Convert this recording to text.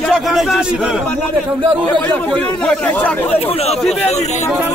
Gjakun e gjyshit. Kam larë rrugë gjakun. Ku e ke gjakun e gjyshit?